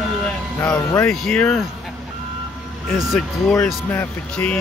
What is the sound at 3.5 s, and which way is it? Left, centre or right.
Speech, left.